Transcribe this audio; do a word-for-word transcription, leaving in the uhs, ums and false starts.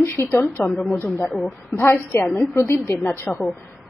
শীতল চন্দ্র মজুমদার ও vice chairman প্রদীপ দেবনাথ সহ।